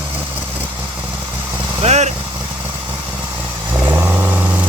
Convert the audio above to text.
Bir.